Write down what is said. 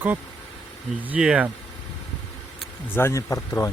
Є задні.